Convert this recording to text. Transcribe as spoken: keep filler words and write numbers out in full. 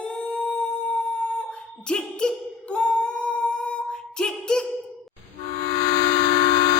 ঝিকঝিক পু, ঝিকঝিক।